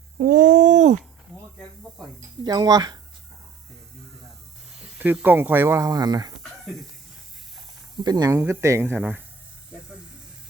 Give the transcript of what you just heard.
โอ้ โอ้แกบ่ค่อย ยังวะ แตกดีขนาด ถือกล้องคอยว่าเราหันนะมันเป็นหยังมันคือแตงสันวะ แกมัน